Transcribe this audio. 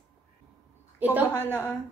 Ito? Ikaw bahala ah.